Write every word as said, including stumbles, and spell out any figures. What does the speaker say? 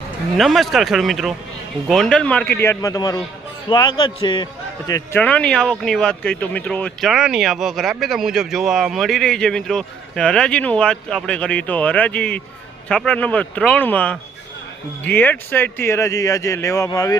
નમસ્કાર ખેડૂત મિત્રો, ગોંડલ માર્કેટ યાર્ડમાં તમારું સ્વાગત છે. અત્યારે ચણાની આવકની વાત કરીએ તો મિત્રો, ચણાની આવક રાબેતા મુજબ જોવા મળી રહી છે મિત્રો. અને હરાજીનું વાત આપણે કરીએ તો હરાજી છાપરા નંબર ત્રણમાં ગેટ સાઈડથી હરાજી આજે લેવામાં આવી.